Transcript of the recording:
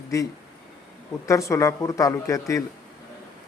उत्तर सोलापूर तालुक्यातील.